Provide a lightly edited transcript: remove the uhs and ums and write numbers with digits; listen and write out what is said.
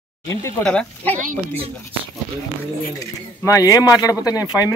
ఇంటికి కూడా మా ఏం మాట్లాడకపోతే నేను 5.